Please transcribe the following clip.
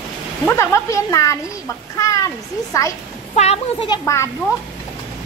มึงต้องมาเปลี่ยนหน้านี้ บักห่านี่ สิใส่ฝ่ามือใส่จักบาทอยู่